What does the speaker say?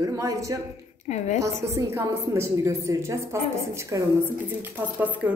Ayrıca paspasın yıkanmasını da şimdi göstereceğiz. Paspasın çıkarılması. Bizimki paspas gördüğünüz.